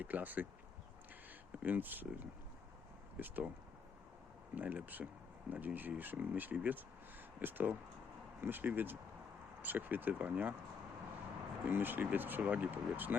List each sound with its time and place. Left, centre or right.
0.0 s speech: right
1.5 s speech: right
4.5 s speech: right
11.7 s speech: right